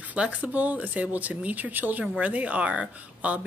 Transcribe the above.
Flexible, it's able to meet your children where they are while